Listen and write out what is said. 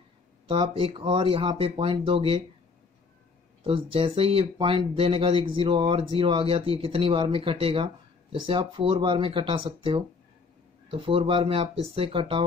तो आप एक और यहाँ पे पॉइंट दोगे तो जैसे ही ये पॉइंट देने का एक ज़ीरो और ज़ीरो आ गया तो ये कितनी बार में कटेगा, जैसे आप 4 बार में कटा सकते हो। तो 4 बार में आप इससे कटाओ।